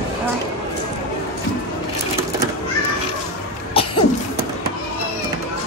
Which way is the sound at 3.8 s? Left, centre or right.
Centre.